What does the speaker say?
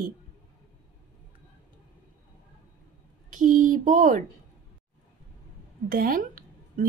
Keyboard. Then we